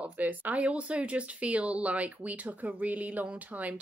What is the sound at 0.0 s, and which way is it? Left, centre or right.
Speech, right.